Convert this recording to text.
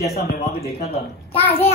जैसा हमने वहाँ पे देखा था।